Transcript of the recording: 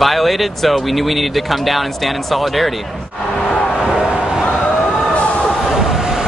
Violated, so we knew we needed to come down and stand in solidarity.